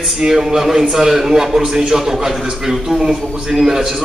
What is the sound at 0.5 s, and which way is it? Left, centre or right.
A man's voice, centre.